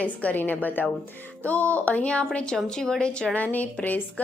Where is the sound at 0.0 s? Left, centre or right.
Left.